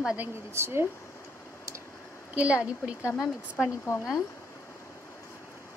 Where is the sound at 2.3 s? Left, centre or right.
Centre.